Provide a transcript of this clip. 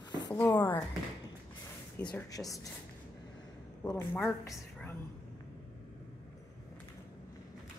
Floor. These are just little marks from